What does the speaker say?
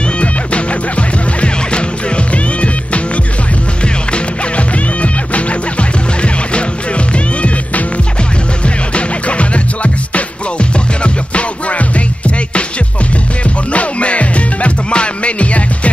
Coming at you like a stiff blow, fucking up your program. Ain't taking shit from you, him, or no man. Mastermind, maniac.